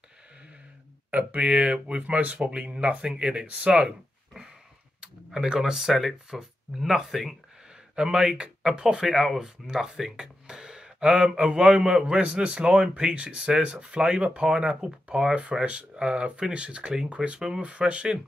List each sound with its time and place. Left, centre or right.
1.1 s speech: right
5.0 s speech: centre
7.9 s speech: centre